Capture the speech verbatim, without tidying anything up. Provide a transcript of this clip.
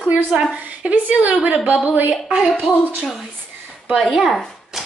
Clear slime. If you see a little bit of bubbly, I apologize. But yeah.